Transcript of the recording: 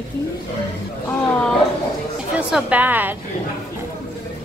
Oh, I feel so bad.